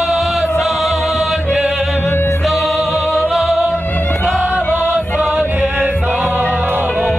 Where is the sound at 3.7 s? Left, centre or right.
Left.